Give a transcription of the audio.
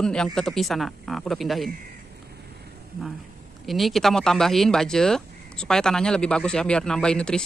Yang ke tepi sana. Nah, aku udah pindahin. Nah, ini kita mau tambahin baja supaya tanahnya lebih bagus ya, biar nambahin nutrisi.